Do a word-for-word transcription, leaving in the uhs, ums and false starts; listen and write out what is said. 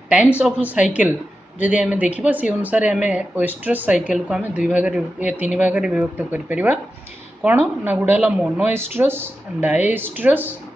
Times of cycle ଯଦି ଆମେ ଦେଖିବା, ସେ ଅନୁସାରେ ଆମେ ଓଏଷ୍ଟ୍ରସ୍ ସାଇକେଲକୁ ଆମେ ଦୁଇ ଭାଗରେ, ଏ ତିନି ଭାଗରେ ବିଭକ୍ତ କରିପାରିବା। କ'ଣ ନା ଗୋଟେ ହେଲା ମୋନୋ ଏଷ୍ଟ୍ରସ୍, ଡାଏଷ୍ଟ୍ରସ୍।